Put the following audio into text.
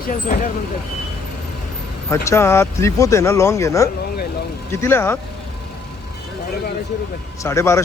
Sweater म्हणतात. अच्छा, हा 3/4 आहे ना? लॉंग आहे ना? लॉंग आहे, लॉंग. कितीला आहे हा? 1250 रुपये. 1250.